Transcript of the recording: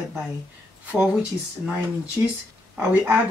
By 4, which is 9 inches. I will add